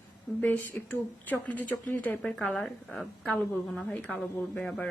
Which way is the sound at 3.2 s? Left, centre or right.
Centre.